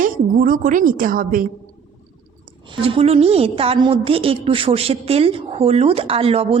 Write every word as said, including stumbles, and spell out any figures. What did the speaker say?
গুঁড়ো করে নিতে হবে। মাছগুলো নিয়ে তার মধ্যে একটু সর্ষের তেল, হলুদ আর লবণ।